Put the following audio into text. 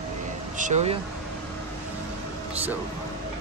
And show you. So.